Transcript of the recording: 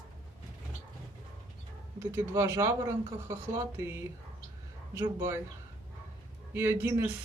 Вот эти два жаворонка, Хохлатый и Джурбай. И один из